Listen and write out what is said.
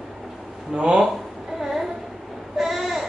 No.